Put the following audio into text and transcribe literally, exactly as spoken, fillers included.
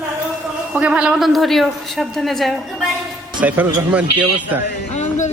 ওকে ভালো মতন ধরিও, সাবধানে যাও। সাইফানুর রহমান, কি অবস্থা?